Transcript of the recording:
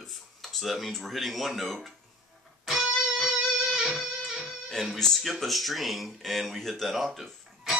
So that means we're hitting one note and we skip a string and we hit that octave.